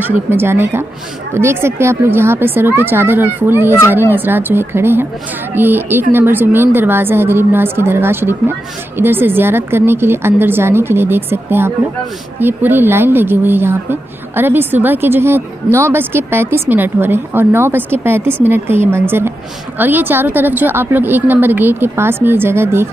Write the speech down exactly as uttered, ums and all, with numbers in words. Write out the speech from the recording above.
शरीफ में जाने का। तो देख सकते हैं आप लोग यहाँ पे सरों पे चादर और फूल लिए जा रहे नज़रात जो है खड़े हैं। ये एक नंबर जो मेन दरवाज़ा है गरीब नवाज़ की दरगाह शरीफ में, इधर से ज़ियारत करने के लिए अंदर जाने के लिए देख सकते हैं आप लोग ये पूरी लाइन लगी हुई है यहाँ पे। और अभी सुबह के जो है नौ बज के पैंतीस मिनट हो रहे हैं और नौ बज के पैंतीस मिनट का ये मंजर है। और ये चारों तरफ जो आप लोग एक नंबर गेट के पास में ये जगह देख।